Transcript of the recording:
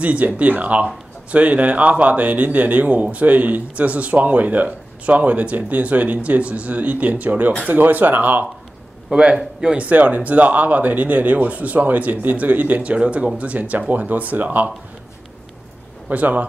Z 检定了哈。所以呢，阿尔法等于0.05，所以这是双尾的检定，所以临界值是1.96，这个会算了哈，会不会？用 Excel 你们知道阿尔法等于0.05是双尾检定，这个1.96，这个我们之前讲过很多次了哈，会算吗？